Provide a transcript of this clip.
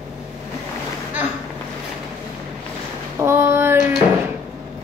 और।